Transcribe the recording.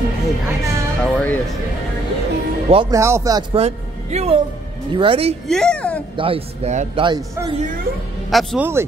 Hey, how are you? Welcome to Halifax, Brent. You will. You ready? Yeah. Nice, man. Nice. Are you? Absolutely.